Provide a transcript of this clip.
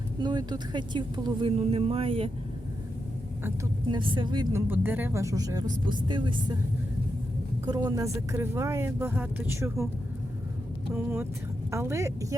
Ну і тут хатів половину немає. А тут не все видно, бо дерева ж уже розпустилися. Крона закриває багато чого. От. Але я.